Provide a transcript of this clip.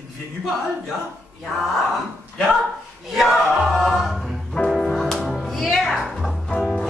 Sind wir überall, ja? Ja. Ja? Ja! Yeah!